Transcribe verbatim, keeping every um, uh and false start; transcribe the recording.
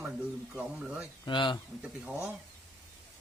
มันลืมกลมเลย เออ มันจะไปหอ